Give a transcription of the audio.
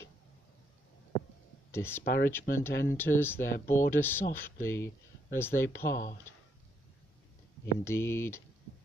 Disparagement enters their border softly as they part. Indeed,